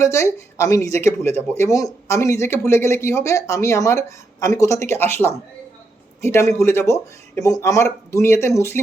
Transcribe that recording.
যাই, আমি নিজেকে ভুলে যাব। এবং আমি নিজেকে ভুলে গেলে কি হবে? আমি কোথা থেকে আসলাম এটা আমি ভুলে যাব এবং আমার দুনিয়াতে মুসলিম।